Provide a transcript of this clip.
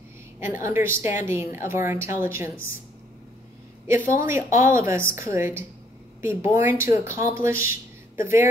and understanding of our intelligence. If only all of us could be born to accomplish the very